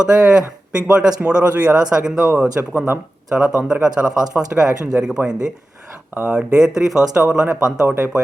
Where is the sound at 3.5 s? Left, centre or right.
Centre.